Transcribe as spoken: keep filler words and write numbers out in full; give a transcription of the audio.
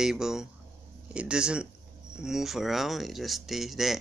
Stable. It doesn't move around, it just stays there.